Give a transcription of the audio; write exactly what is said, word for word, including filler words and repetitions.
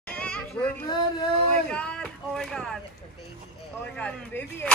We're ready. Oh my God. Oh my God. Oh my God. Baby.